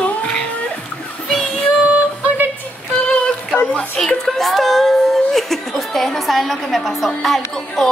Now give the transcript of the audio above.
Hola chicos, ¿cómo están? Ustedes no saben lo que me pasó. Algo.